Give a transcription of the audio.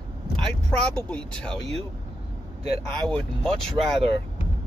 I'd probably tell you that I would much rather